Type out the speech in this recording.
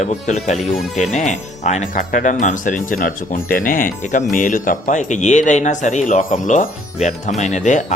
భయభక్తులు కలిగి ఉంటేనే, ఆయన కట్టడాన్ని అనుసరించి నడుచుకుంటేనే ఇక మేలు తప్ప ఇక ఏదైనా సరే ఈ లోకంలో వ్యర్థమైనదే.